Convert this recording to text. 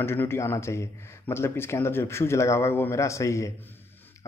Continuity आना चाहिए, मतलब इसके अंदर जो फ्यूज लगा हुआ है वो मेरा सही है।